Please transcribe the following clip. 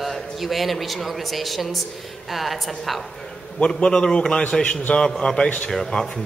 UN and regional organizations at Sant Pau. What other organisations are based here apart from